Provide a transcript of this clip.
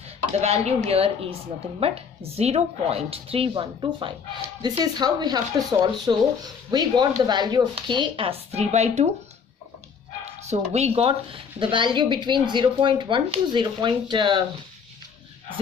The value here is nothing but 0.3125. This is how we have to solve. So we got the value of k as 3 by 2. So we got the value between 0.1 to 0.